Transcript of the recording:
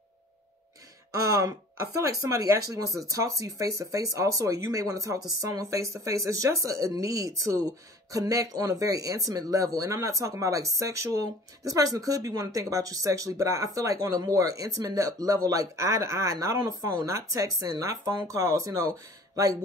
I feel like somebody actually wants to talk to you face to face also, or you may want to talk to someone face to face. It's just a need to connect on a very intimate level. And I'm not talking about like sexual. This person could be wanting to think about you sexually, but I feel like on a more intimate level, like eye to eye, not on the phone, not texting, not phone calls, you know, like.